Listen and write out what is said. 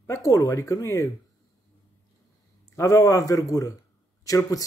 Pe acolo, adică nu e... Avea o anvergură, cel puțin.